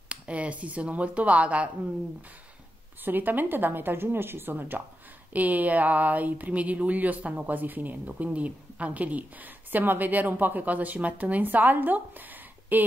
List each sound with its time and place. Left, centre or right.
0.1 s speech: centre
3.1 s speech: right